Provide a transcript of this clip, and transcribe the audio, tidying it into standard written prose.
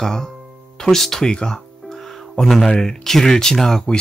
톨스토이가 어느 날 길을 지나가고